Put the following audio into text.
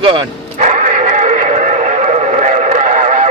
Gone.